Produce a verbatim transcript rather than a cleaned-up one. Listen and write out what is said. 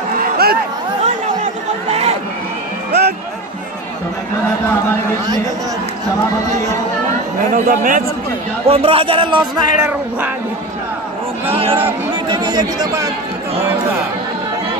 Man of the match पंद्रह हजार loss ना एड़ा रोगा। रोगा।